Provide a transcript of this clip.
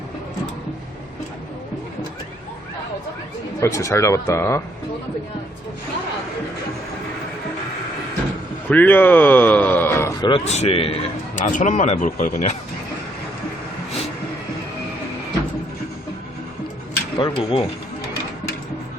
그렇지, 잘 잡았다. 저는 그냥 저 따라 굴려. 그렇지. 아, 1,000원만 해볼걸, 그냥. 떨구고.